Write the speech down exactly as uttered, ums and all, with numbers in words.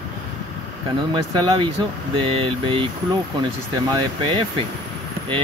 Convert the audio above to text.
Acá nos muestra el aviso del vehículo con el sistema D P F.